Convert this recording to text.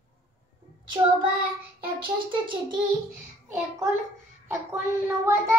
Shobha 61 Kshiti 89.